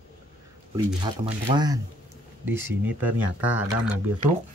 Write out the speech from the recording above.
Lihat teman-teman, di sini ternyata ada mobil truk.